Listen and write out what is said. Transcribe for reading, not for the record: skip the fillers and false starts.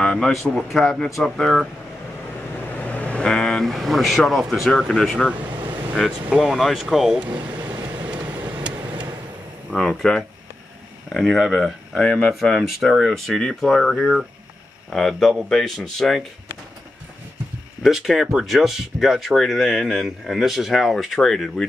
Nice little cabinets up there. And I'm going to shut off this air conditioner. It's blowing ice cold. Okay. And you have a AMFm stereo CD player here, double basin sink. This camper just got traded in, and this is how it was traded. We